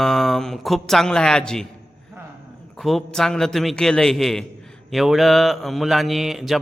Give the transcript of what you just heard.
खूप चांगलं आहे आजी, खूप चांगलं तुम्ही केलंय हे. एवढं मुलांनी ज्या.